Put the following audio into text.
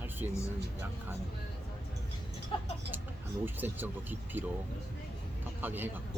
할 수 있는 약 한 50cm 정도 깊이로 터파기 해갖고.